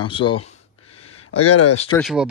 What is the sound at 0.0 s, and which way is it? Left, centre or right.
Speech, centre.